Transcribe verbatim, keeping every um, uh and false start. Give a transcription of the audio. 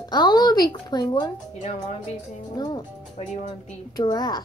I don't want to be penguin. You don't want to be penguin? No. What do you want to be? Giraffe.